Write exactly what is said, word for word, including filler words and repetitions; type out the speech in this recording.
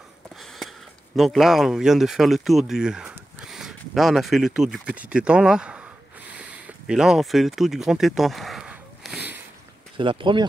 Donc là, on vient de faire le tour du... Là, on a fait le tour du petit étang, là. Et là, on fait le tour du grand étang. C'est la première.